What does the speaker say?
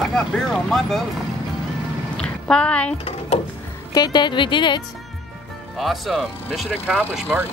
I got beer on my boat. Bye. Okay, Dad, we did it. Awesome. Mission accomplished, Martin.